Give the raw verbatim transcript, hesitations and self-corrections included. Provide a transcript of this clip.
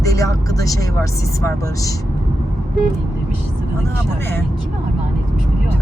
Deli Hakkı'da şey var, sis var Barış. Demiş. Sıradaki Ana, bu ne? şarkıyı kime armağan etmiş biliyor.